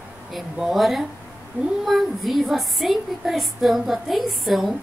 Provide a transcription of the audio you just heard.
Embora uma viva sempre prestando atenção.